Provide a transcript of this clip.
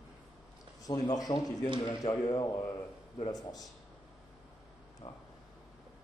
Ce sont des marchands qui viennent de l'intérieur de la France. Voilà.